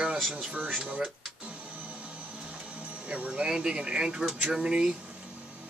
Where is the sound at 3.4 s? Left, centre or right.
Centre.